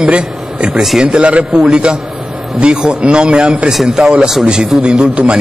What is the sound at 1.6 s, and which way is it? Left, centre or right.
A man's voice, right.